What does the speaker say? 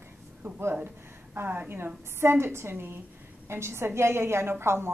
Who would, send it to me. And she said, yeah, no problem.